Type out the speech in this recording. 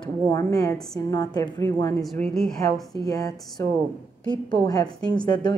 War medicine, not everyone is really healthy yet, so people have things that